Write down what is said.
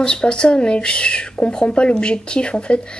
C'est pas ça, mais je comprends pas l'objectif en fait.